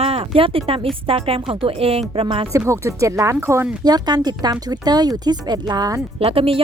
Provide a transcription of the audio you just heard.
ยอดติดตาม Instagram ของตัวเองประมาณ 16.7 ล้านคน ยอดการติดตาม Twitter อยู่ที่ 11 ล้าน แล้วก็มี